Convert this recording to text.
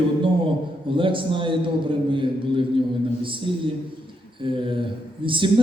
Одного Олег знає добре, ми були в нього на весіллі. Він